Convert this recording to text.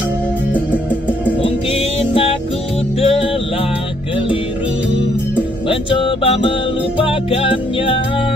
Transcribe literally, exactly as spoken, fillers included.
Mungkin aku telah keliru mencoba melupakannya.